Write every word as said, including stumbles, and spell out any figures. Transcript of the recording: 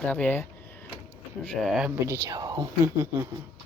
Prawie, że będzie działał.